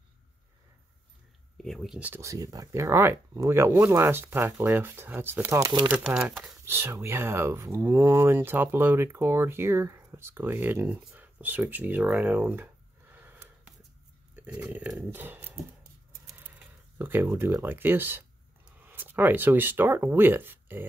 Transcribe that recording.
Yeah, we can still see it back there. All right, we got one last pack left. That's the Toploader pack. So we have one top-loaded card here. Let's go ahead and switch these around. And okay, we'll do it like this. All right, so we start with